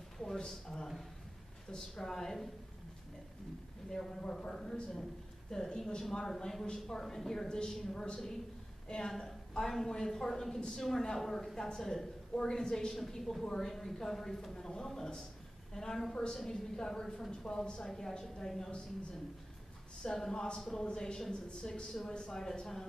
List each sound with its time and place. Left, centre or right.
0.2 s a sound: centre
1.7 s a woman's voice: centre
3.9 s a man's voice: centre
13.4 s a man's voice: centre
13.7 s a woman's voice: centre
14.5 s a woman's voice: centre
20.0 s a woman's voice: centre
22.1 s a man's voice: left